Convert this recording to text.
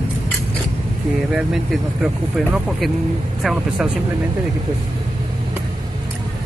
Que realmente nos preocupe, no porque sea uno pesado, simplemente de que pues.